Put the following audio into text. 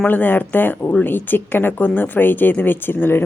നമ്മൾ നേരത്തെ ഈ ചിക്കനൊക്കെ ഒന്ന് ഫ്രൈ ചെയ്ത് വെച്ചിരുന്നല്ലോ. ഒരു